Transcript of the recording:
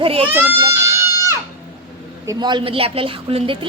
घरी यायचं म्हटलं ते मॉल मधले आपल्याला हाकलून देतील.